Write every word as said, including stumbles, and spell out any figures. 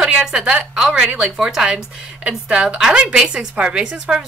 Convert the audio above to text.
I've said that already like four times and stuff. I like Basics part. Basics part.